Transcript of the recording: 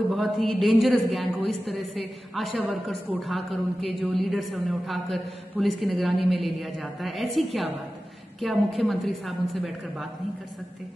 बहुत ही dangerous gang हो, इस तरह से आशा वर्कर्स को उठाकर, उनके जो लीडर्स हैं उन्हें उठाकर पुलिस की निगरानी में ले लिया जाता है। ऐसी क्या बात? क्या मुख्यमंत्री साहब उनसे बैठकर बात नहीं कर सकते?